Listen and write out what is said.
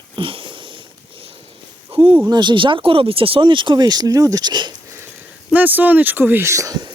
Ху, у нас же й жарко робиться, сонечко вийшло, людочки. На сонечко вийшло.